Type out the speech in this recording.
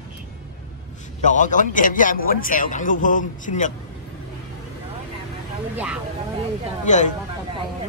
Trời ơi, cái bánh kem với ai mua bánh xèo tặng cô Phương sinh nhật. Cái gì?